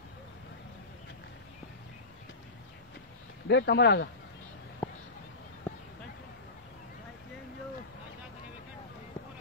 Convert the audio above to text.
بیټ ته مه راځه.